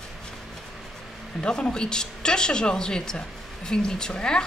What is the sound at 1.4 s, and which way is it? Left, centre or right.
A woman's voice, centre.